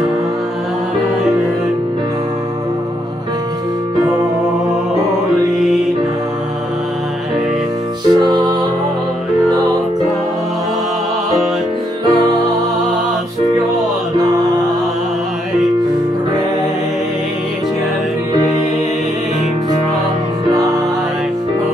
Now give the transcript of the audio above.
Silent night, holy night, Son of God, love's pure light, radiant beams from thy